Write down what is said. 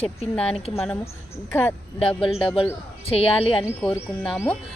చెప్పిన దానికి మనము ఇంకా డబల్ డబల్ చేయాలి అని కోరుకుందాము.